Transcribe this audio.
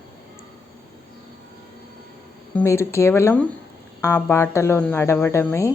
మీరు కేవలం ఆ బాటలో నడవడమే.